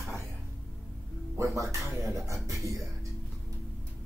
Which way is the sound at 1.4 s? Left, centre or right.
Right.